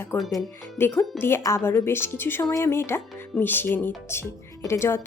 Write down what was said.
করবেন। দেখুন, দিয়ে আবারও বেশ কিছু সময় আমি এটা মিশিয়ে নিচ্ছি। এটা যত